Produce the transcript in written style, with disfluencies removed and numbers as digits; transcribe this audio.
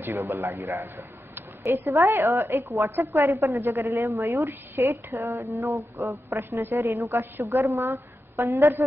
અચીવેબલ લાગી રહ્યા છે. એ સિવાય એક વોટ્સએપ ક્વેરી પર નજર કરી લઈએ. મયુર શેઠ નો પ્રશ્ન છે, રેણુકા શુગરમાં 1500.